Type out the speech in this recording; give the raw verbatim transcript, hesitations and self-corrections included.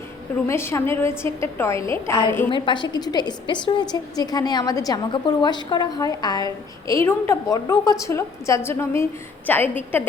রুমের সামনে রয়েছে একটা টয়লেট, আর রুমের পাশে কিছুটা স্পেস রয়েছে যেখানে আমাদের জামা কাপড় ওয়াশ করা হয়। আর এই রুমটা বড্ড ছিল, যার জন্য আমি চারিদিকটা।